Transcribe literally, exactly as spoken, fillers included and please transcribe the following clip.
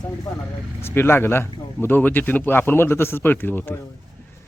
चांगली पाहणार गाडी. स्पीड लागेल हा. मग दोघं चिठ्ठीनं आपण म्हटलं तसंच पळतील बहुतेक. होय होय.